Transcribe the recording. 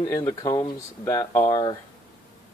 In the combs that are